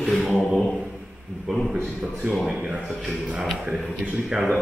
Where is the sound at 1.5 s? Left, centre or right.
Centre.